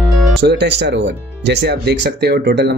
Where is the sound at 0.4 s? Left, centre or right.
Right.